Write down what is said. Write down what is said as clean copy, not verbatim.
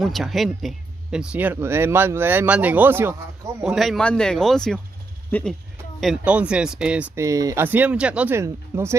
Mucha gente, es cierto, hay más negocio, donde hay más negocio. Entonces, así es, mucha, entonces, no sé.